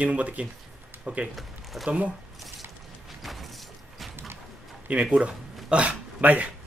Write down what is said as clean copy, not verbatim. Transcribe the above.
Un botiquín. Ok, la tomo. Y me curo. ¡Ah! Vaya.